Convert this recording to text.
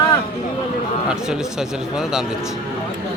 48, 46 পর্যন্ত দাম দিচ্ছে।